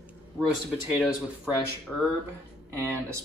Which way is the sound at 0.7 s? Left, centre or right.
Centre.